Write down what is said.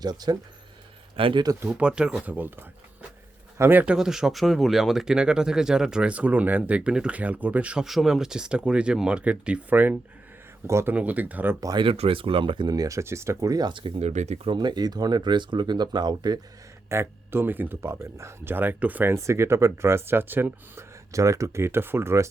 যাচ্ছেন। অ্যান্ড এটা দোপাট্টার কথা বলতে হয়। আমি একটা কথা সবসময় বলি, আমাদের কেনাকাটা থেকে যারা ড্রেসগুলো নেন দেখবেন, একটু খেয়াল করবেন, সবসময় আমরা চেষ্টা করি যে মার্কেট ডিফারেন্ট গতানুগতিক ধারার বাইরের ড্রেসগুলো আমরা কিন্তু নিয়ে আসার চেষ্টা করি। আজকে কিন্তু এর ব্যতিক্রম না। এই ধরনের ড্রেসগুলো কিন্তু আপনি আউটে একদমই কিন্তু পাবেন না। যারা একটু ফ্যান্সি গেট আপের ড্রেস চাচ্ছেন, যারা একটু গেট ফুল ড্রেস।